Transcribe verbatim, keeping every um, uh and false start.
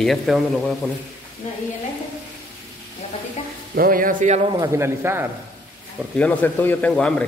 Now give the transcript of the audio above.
¿Y este dónde lo voy a poner? No, ¿y el este? ¿La patita? No, ya sí, ya lo vamos a finalizar. Porque yo no sé tú, yo tengo hambre.